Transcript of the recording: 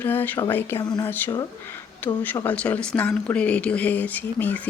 সবাই কেমন আছো? তো সকাল সকাল স্নান করে রেডি হয়ে গেছি। মেসি।